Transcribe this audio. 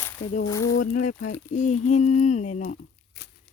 กระโดนเลยผักอีหินเลยเนาะ